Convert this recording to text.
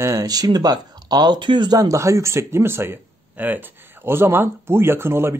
Şimdi bak 600'den daha yüksek değil mi sayı? Evet. O zaman bu yakın olabilir.